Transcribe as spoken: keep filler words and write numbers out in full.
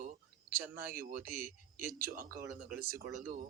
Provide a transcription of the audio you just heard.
ಚೆನ್ನಾಗಿ ಓದಿ ಹೆಚ್ಚು ಅಂಕಗಳನ್ನು ಗಳಿಸಿಕೊಳ್ಳಲು.